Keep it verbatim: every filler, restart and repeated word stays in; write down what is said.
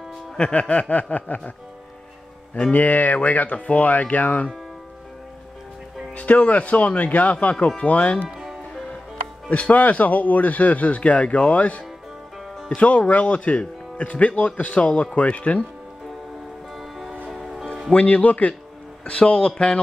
And yeah, we got the fire going. Still got Simon and Garfunkel playing. As far as the hot water services go, guys, it's all relative. It's a bit like the solar question. When you look at solar panels,